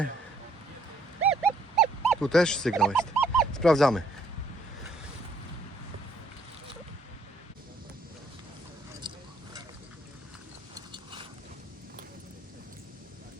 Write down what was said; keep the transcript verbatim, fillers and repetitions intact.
Tu też sygnał jest. Sprawdzamy.